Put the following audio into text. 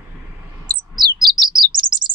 (no speech)